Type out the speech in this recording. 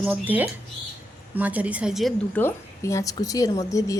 মধ্যে মাঝারি সাইজের দুটো পেঁয়াজ কুচি এর মধ্যে দিয়ে।